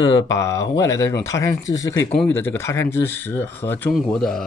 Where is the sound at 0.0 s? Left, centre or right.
Centre.